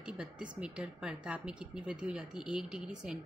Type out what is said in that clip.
32 metre पर ताप में कितनी वृद्धि हो जाती है? 1 डिग्री।